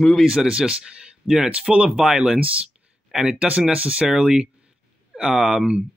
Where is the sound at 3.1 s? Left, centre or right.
Centre.